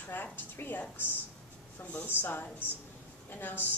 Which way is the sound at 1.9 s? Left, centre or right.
Left.